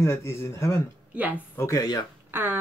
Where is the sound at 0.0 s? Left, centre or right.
Left.